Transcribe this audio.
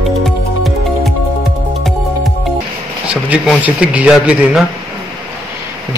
सब्जी कौन सी थी? घिया की थी ना।